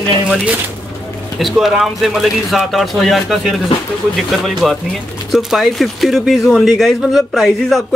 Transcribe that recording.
रहने वाली है। इसको आराम से मतलब कि 700-800 हज़ार का सेल कर सकते हो, कोई दिक्कत वाली बात नहीं है। सो 550 rupees only guys, मतलब प्राइसेस आपको।